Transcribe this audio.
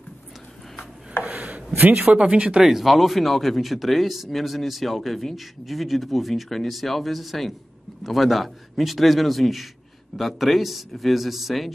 20 foi para 23. Valor final, que é 23, menos inicial, que é 20, dividido por 20, que é inicial, vezes 100. Então vai dar 23 menos 20, dá 3 vezes 100.